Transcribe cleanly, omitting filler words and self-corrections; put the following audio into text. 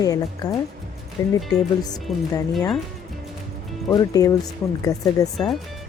ஏலக்காய், 2 table spoon தனியா, 1 table spoon கசகசா.